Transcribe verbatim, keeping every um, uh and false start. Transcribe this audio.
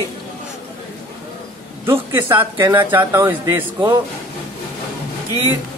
दुख के साथ कहना चाहता हूं इस देश को कि।